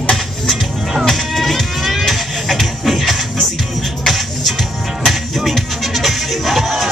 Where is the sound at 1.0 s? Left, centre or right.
Centre.